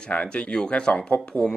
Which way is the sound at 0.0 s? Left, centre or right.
Left.